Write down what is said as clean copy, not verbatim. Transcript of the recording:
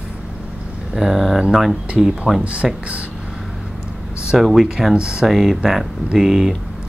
90.6. So we can say that the